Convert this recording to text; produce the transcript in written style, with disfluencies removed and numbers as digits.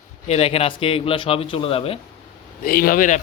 এ দেখেন আজকে এগুলো সবই চলে যাবে এইভাবে।